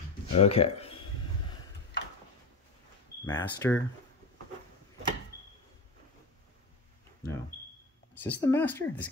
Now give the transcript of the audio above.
Okay. Master. No. Is this the master? This